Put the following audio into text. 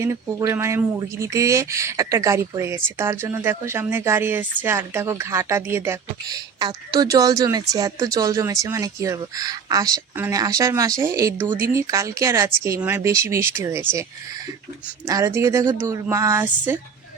কিন্তু পুকুরে মানে মুরগি নিতে গিয়ে একটা গাড়ি পড়ে গেছে, তার জন্য দেখো সামনে গাড়ি এসছে। আর দেখো ঘাটা দিয়ে দেখো এত জল জমেছে, এত জল জমেছে, মানে কী বলবো। মানে আষাঢ় মাসে এই দুদিনই, কালকে আর আজকেই মানে বেশি বৃষ্টি হয়েছে। আর ওদিকে দেখো দূর মা আসছে।